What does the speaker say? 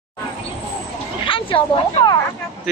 你看蛟龙号。